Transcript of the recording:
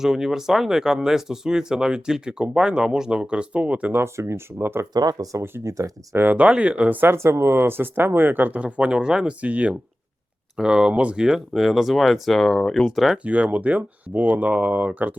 Універсальна, яка не стосується навіть тільки комбайна, а можна використовувати на всьому іншому, на тракторах, на самохідній техніці. Далі серцем системи картографування врожайності є мозги, називається ILTrac UM1, бо на карту.